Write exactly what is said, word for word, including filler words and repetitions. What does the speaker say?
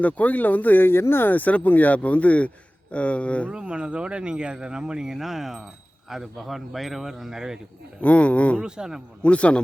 இந்த கோயிலில் வந்து என்ன சிறப்புங்கய்யா? இப்போ வந்து அஹ், முழு மனதோடு நீங்கள் அதை நம்புனீங்கன்னா அது பகவான் பைரவர் நிறைவேற்றி கொடுக்குறாரு. ம் ம் முழுசாக நம்பணும். முழுசாக.